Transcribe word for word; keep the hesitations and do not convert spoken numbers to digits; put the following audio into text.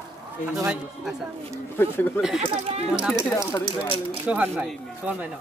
আচ্ছা ভাই, আচ্ছা, তোমার নাম? সোহান ভাই। সোহান ভাই।